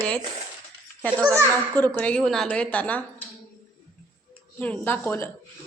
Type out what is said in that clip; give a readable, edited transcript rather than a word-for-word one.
आहेत. ह्या दोघांना कुरकुरे घेऊन आलो येताना. दाखवलं.